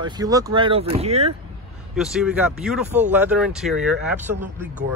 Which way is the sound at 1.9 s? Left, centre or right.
Centre.